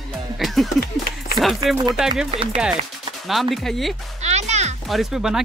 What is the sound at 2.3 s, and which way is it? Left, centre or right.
Speech, right.